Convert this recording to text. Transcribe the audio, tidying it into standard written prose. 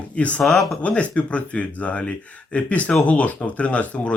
І Saab, вони співпрацюють взагалі. Після оголошеного в 2013 році.